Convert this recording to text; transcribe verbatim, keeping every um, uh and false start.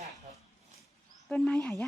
ต้นไม้หายาก